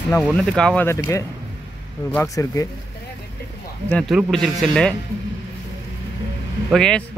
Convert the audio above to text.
எல்லாம் ஒன்றுத்துக்கு ஆகாதட்டுக்கு ஒரு பாக்ஸ் இருக்குது. இதுதான் துரு பிடிச்சிருக்கு செல்லு. ஓகே.